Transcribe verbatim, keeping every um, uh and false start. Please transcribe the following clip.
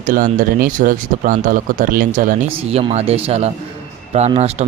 అందరినీ సురక్షిత ప్రాంతాలకు తరలించాలని సీఎం ఆదేశాల. ప్రాణనష్టం.